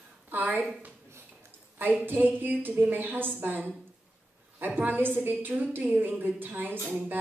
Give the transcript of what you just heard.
Art, I take you to be my husband. I promise to be true to you in good times and in bad.